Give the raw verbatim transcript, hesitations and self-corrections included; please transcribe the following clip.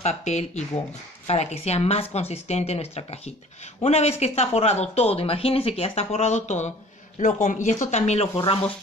Papel y goma, para que sea más consistente nuestra cajita. Una vez que está forrado todo, imagínense que ya está forrado todo, lo, y esto también lo forramos.